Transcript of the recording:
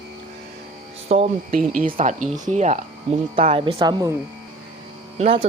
ส้มตีนอีสัตว์อีเหี้ย มึงตายไปซะมึง น่าจะ